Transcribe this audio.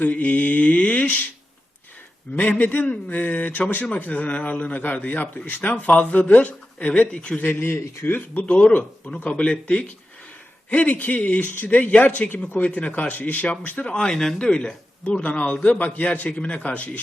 İş Mehmet'in çamaşır makinesinin ağırlığına karşı yaptığı işten fazladır. Evet, 250'ye 200. Bu doğru. Bunu kabul ettik. Her iki işçi de yer çekimi kuvvetine karşı iş yapmıştır. Aynen de öyle. Buradan aldı. Bak, yer çekimine karşı iş.